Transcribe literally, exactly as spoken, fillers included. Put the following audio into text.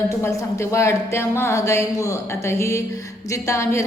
तुम्हाला सांगते, वाढत्या महागाईमुळं आता ही जिथं आम्ही.